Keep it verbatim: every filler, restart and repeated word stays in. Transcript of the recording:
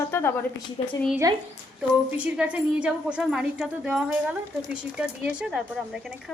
তারপরে পিসির কাছে নিয়ে যাই। তো পিসির কাছে নিয়ে যাবো প্রসাদ, মানিকটা তো দেওয়া হয়ে গেল, তো পিসিরটা দিয়ে এসে তারপরে আমরা এখানে খাবো।